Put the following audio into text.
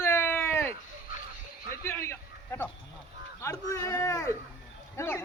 Net കാണിക്കാം. കേട്ടോ. അടുത്തത്.